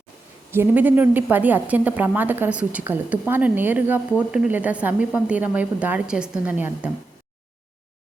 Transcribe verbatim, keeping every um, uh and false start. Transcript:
ఎనిమిది నుండి పది అత్యంత ప్రమాదకర సూచికలు. తుఫాను నేరుగా పోర్టును లేదా సమీప తీరం వైపు దాడి చేస్తుందని అర్థం.